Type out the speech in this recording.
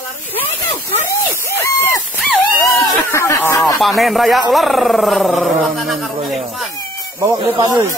Panen raya ular. Bawa ke depan, oi.